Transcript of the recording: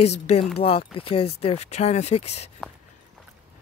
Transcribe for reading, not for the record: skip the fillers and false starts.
It's been blocked because they're trying to fix.